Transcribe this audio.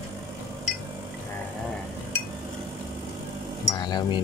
มาแล้วเม